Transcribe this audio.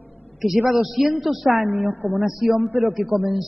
Que lleva 200 años como nación, pero que comenzó.